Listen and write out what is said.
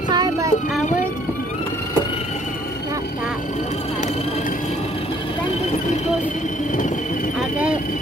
Car, but ours not that real car because expensive people have it.